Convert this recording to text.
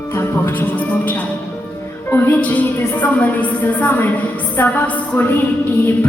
Та Бог чомусь мовчав. У відчаї ти стомлений сльозами вставав з колін і.